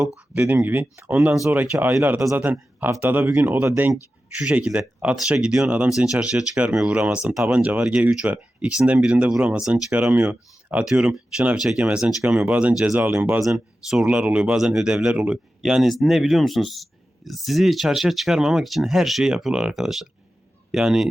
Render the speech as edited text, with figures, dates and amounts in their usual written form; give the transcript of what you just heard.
Dediğim gibi. Ondan sonraki aylarda zaten haftada bir gün, o da denk şu şekilde atışa gidiyorsun, adam seni çarşıya çıkarmıyor vuramazsın. Tabanca var, G3 var. İkisinden birinde vuramazsan çıkaramıyor. Atıyorum şınav çekemezsen çıkamıyor. Bazen ceza alıyorsun, bazen sorular oluyor, bazen ödevler oluyor. Yani ne biliyor musunuz? Sizi çarşıya çıkarmamak için her şeyi yapıyorlar arkadaşlar. Yani.